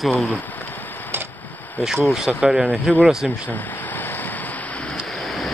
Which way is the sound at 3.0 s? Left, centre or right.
Centre.